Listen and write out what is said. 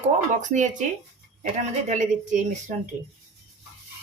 Box নিয়েছি, এটার মধ্যে ঢেলে দিচ্ছি এই মিশ্রণটি।